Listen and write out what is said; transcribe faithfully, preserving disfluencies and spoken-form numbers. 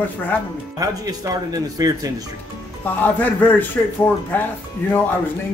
Much for having me. How'd you get started in the spirits industry? Uh, I've had a very straightforward path. You know, I was an